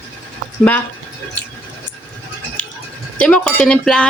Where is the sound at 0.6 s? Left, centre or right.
Centre.